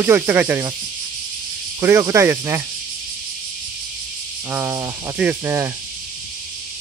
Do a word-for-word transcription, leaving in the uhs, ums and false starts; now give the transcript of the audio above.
京駅と書いてあります。これが答えですね。あー、暑いですね。